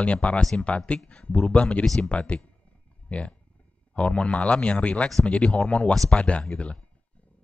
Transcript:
Parasimpatik berubah menjadi simpatik. Ya. Hormon malam yang rileks menjadi hormon waspada gitu loh.